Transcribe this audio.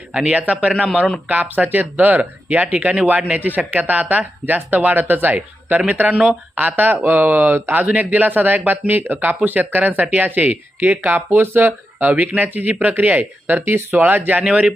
आणि याचा परिणाम म्हणून कापसाचे दर या ठिकाणी वाढण्याची शक्यता आता जास्त वाढतच आहे. तर मित्रांनो, आता अजून एक दिलासादायक बातमी कापूस शेतकऱ्यांसाठी अशी आहे की कापूस विकण्याची जी प्रक्रिया आहे तर ती 16 जानेवारी.